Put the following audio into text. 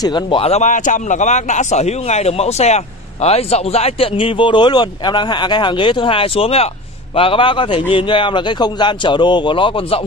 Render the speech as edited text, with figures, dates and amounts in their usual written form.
Chỉ cần bỏ ra 300 là các bác đã sở hữu ngay được mẫu xe. Đấy, rộng rãi tiện nghi vô đối luôn. Em đang hạ cái hàng ghế thứ hai xuống ấy ạ. Và các bác có thể nhìn cho em là cái không gian chở đồ của nó còn rộng.